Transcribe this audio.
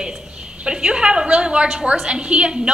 But if you have a really large horse and he